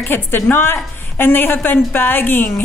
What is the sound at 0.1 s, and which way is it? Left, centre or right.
A woman's voice, left.